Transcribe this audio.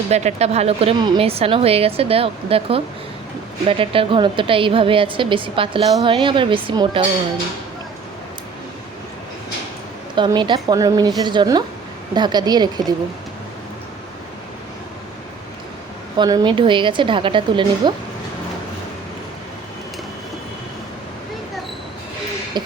ব্যাটারটা ভালো করে মেশানো হয়ে গেছে। দেখো ব্যাটারটার ঘনত্বটা এইভাবে আছে, বেশি পাতলাও হয়নি আবার বেশি মোটাও হয়নি। তো আমি এটা 15 মিনিটের জন্য ঢাকা দিয়ে রেখে দেব। 15 মিনিট হয়ে গেছে, ঢাকাটা তুলে নিব।